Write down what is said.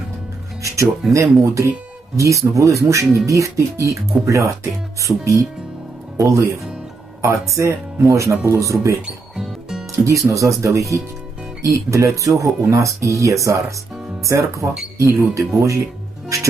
Що немудрі дійсно були змушені бігти і купляти собі оливу. А це можна було зробити дійсно заздалегідь, і для цього у нас і є зараз церква і люди Божі, що